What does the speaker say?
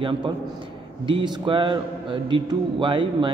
Example, d square d2y.